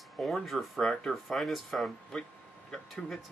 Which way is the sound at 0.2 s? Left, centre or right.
Centre.